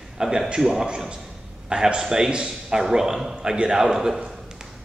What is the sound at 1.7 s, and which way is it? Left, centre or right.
A man's voice, right.